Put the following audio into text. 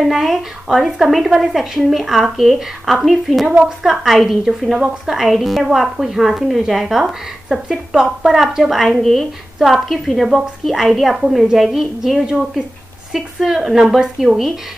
करना है और इस कमेंट वाले सेक्शन में आके आपने फिनोबॉक्स का आईडी, जो फिनोबॉक्स का आईडी है वो आपको यहाँ से मिल जाएगा। सबसे टॉप पर आप जब आएंगे तो आपकी फिनोबॉक्स की आईडी आपको मिल जाएगी, ये जो कि 6 नंबर्स की होगी।